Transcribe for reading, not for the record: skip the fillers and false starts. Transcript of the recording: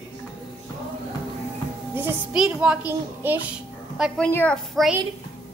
This is speed walking-ish, like when you're afraid.